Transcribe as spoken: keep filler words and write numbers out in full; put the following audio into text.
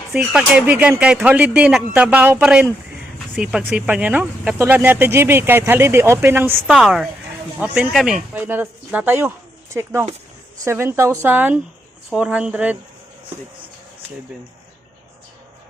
Sipag kaibigan, kahit holiday, nagtrabaho pa rin. Sipag-sipag niya, no? Katulad ni Ate G B, kahit holiday, open ang star. Open kami. Okay na, na tayo. Check dong. seven thousand four hundred six, seven.